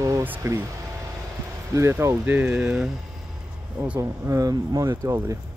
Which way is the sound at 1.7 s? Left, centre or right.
Right.